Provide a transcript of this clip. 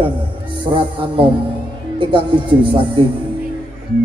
Serat Anom ingkang mijil saking.